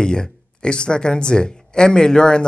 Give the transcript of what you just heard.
É isso que você está querendo dizer. É melhor.